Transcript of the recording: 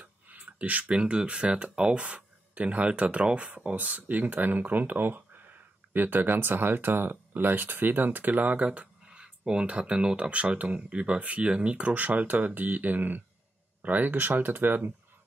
Die Spindel fährt auf den Halter drauf, aus irgendeinem Grund auch wird der ganze Halter leicht federnd gelagert und hat eine Notabschaltung über 4 Mikroschalter, die in Reihe geschaltet werden.